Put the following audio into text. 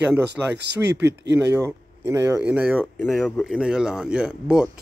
Can just like sweep it in your lawn, yeah. But